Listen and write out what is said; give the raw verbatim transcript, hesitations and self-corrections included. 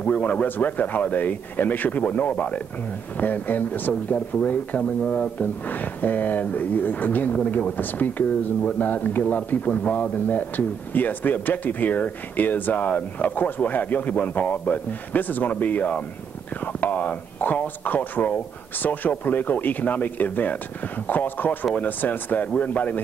We're going to resurrect that holiday and make sure people know about it. And and so you got a parade coming up, and and you, again, you're going to get with the speakers and whatnot, and get a lot of people involved in that too. Yes, the objective here is, uh, of course, we'll have young people involved, but mm-hmm. this is going to be um, uh, cross-cultural, social, political, economic event. Mm-hmm. Cross-cultural in the sense that we're inviting the